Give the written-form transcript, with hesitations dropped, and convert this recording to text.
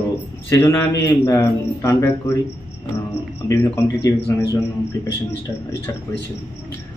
সেই জন্য আমি টার্ন ব্যাক করি, বিভিন্ন কম্পিটিটিভ এক্সামের জন্য প্রিপারেশন স্টার্ট করেছিলাম।